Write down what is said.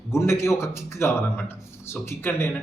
గుండెకి ఒక కిక్ కావాలన్నమాట. సో కిక్ అంటే ఏంటంటే